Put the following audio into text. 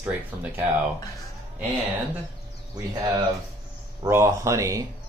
Straight from the cow. And we have raw honey.